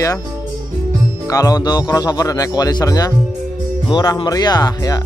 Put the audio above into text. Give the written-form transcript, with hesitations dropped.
Ya. Kalau untuk crossover dan equalizernya murah meriah ya.